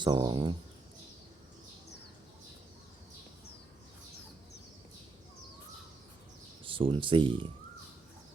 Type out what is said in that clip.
2 04